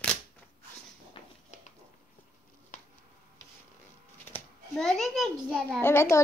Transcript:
Böyle de güzel ama. Evet.